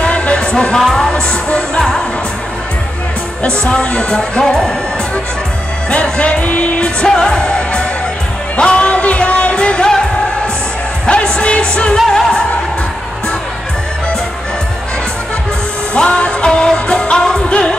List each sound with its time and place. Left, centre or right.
0.0 s music: left
0.7 s speech: centre
3.4 s speech: left
6.0 s music: left
7.0 s music: centre
15.9 s music: left